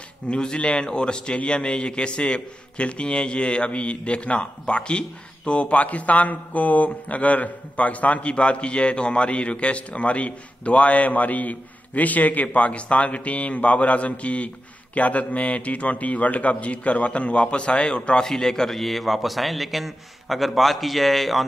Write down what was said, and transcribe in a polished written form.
New Zealand और Australia में ये कैसे खेलती हैं, ये अभी देखना बाकी। तो पाकिस्तान को, अगर पाकिस्तान की बात की जाए तो हमारी रिक्वेस्ट, हमारी दुआ है, हमारी विश है कि पाकिस्तान की टीम बाबर आजम की क़यादत में T20 world cup जीत कर वतन वापस आए और ट्रॉफी लेकर ये वापस आए। लेकिन अगर बात की जाए ऑन